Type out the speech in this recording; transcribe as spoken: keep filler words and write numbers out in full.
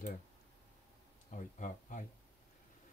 I R I.